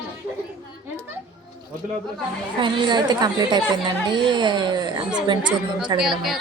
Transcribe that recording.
ఫైనల్గా అయితే కంప్లీట్ అయిపోయిందండి హస్బెండ్స్ నేమ్స్ అడగడం.